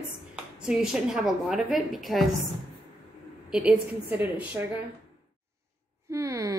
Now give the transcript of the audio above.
So you shouldn't have a lot of it because it is considered a sugar.